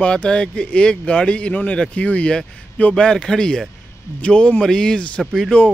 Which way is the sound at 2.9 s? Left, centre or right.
Centre.